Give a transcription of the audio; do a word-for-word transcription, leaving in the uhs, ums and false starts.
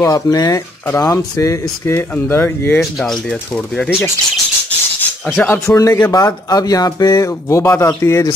आपने आराम से इसके अंदर ये डाल दिया, छोड़ दिया, ठीक है। अच्छा, अब छोड़ने के बाद अब यहाँ पे वो बात आती है जिस।